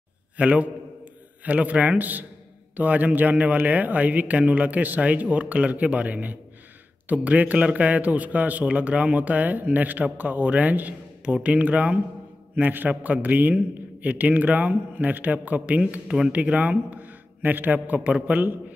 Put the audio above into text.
Hello friends, तो आज हम जानने वाले हैं आईवी कैनुला के साइज और कलर के बारे में। तो ग्रे कलर का है तो उसका 16 ग्राम होता है। नेक्स्ट आपका ऑरेंज 14 ग्राम, नेक्स्ट आपका ग्रीन 18 ग्राम, नेक्स्ट है आपका पिंक 20 ग्राम, नेक्स्ट है आपका पर्पल।